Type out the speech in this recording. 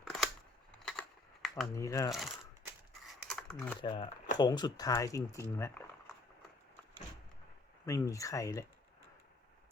ตอนนี้ก็ น่าจะโค้งสุดท้ายจริงๆแล้ว ไม่มีใครเลย